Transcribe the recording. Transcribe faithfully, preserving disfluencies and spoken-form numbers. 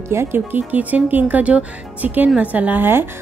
किया, क्योंकि kitchen king का जो चिकन मसाला है।